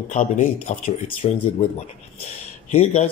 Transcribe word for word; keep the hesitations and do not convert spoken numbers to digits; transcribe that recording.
Carbonate after it's rinsed with water. Here, guys.